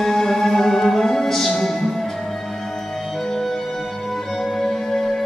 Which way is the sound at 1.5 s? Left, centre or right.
Left.